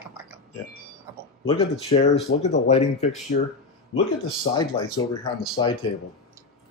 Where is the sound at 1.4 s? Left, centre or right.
Centre.